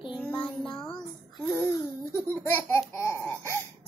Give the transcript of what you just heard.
บ้านนอน